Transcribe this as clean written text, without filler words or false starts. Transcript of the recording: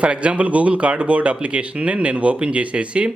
For example Google cardboard application నేను open చేసేసి